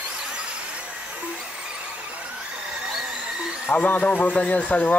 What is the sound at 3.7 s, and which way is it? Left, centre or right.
Speech, left.